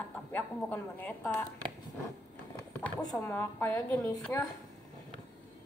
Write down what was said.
Tapi aku bukan boneka. Aku sama kayak jenisnya.